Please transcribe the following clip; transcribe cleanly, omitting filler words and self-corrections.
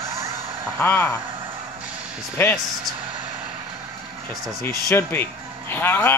Aha! He's pissed. Just as he should be. Ha!